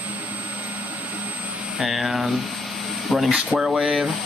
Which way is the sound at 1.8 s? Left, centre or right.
Centre.